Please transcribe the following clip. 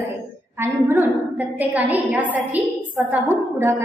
आहे आणि म्हणून प्रत्येकाने यासाठी स्वतःहून पुढाकार.